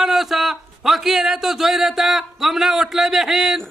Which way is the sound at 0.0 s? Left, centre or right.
Centre.